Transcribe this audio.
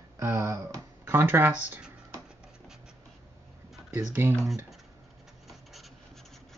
Contrast is gained.